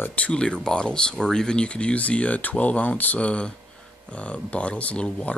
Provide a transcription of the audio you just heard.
2-liter bottles, or even you could use the 12-ounce bottles, little water.